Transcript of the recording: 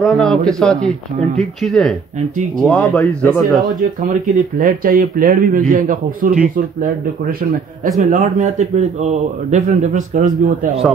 पुराना आपके साथ ये एंटीक चीजें हैं। एंटीक। वाह भाई, जबरदस्त। इसके अलावा जो कमर के लिए प्लेट चाहिए, प्लेट भी मिल जाएगा, खूबसूरत खूबसूरत प्लेट डेकोरेशन में। इसमें लॉट में आते फिर different different colours भी होते हैं।